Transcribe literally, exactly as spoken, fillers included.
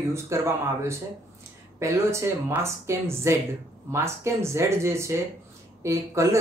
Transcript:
Use કરવામાં આવ્યો છે. પહેલો છે માસ્કેમ ઝેડ. માસ્કેમ ઝેડ જે છે એ કલર.